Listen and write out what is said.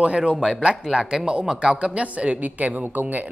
Hero 7 Black là cái mẫu mà cao cấp nhất, sẽ được đi kèm với một công nghệ.